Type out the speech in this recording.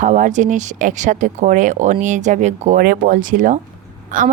খাওয়ার জিনিস একসাথে করে ও নিয়ে যাবে গড়ে বলছিল। আমার।